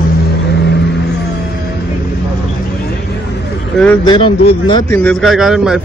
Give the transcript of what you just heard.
They don't do nothing. This guy got in my